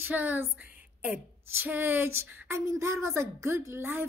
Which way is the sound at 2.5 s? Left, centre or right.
Right.